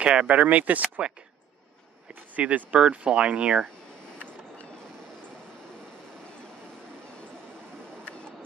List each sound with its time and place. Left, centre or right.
0.0 s speech: right
0.3 s speech: right
2.3 s speech: right